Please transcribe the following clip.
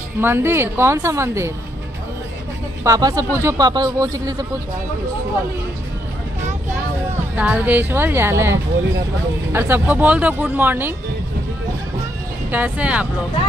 मंदिर कौन सा मंदिर? पापा से पूछो, पापा वो चिकली से पूछो। तारकेश्वर जाना है। और सबको बोल दो गुड मॉर्निंग। कैसे हैं आप लोग?